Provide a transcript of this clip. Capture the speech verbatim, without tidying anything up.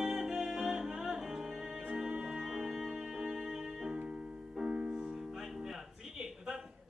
であれ。はい、では次に歌。